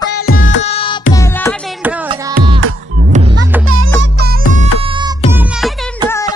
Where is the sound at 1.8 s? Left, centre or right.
Centre; by 4.4 s right.